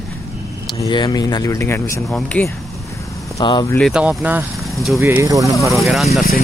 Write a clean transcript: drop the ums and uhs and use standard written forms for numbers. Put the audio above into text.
ये है मेन वाली building admission form की। अब लेता हूँ अपना जो भी है ये रोल नंबर वगैरह अंदर से।